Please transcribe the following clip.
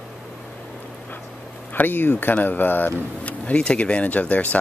How do you kind of how do you take advantage of their size?